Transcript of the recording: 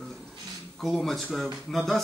Коломацької надасть.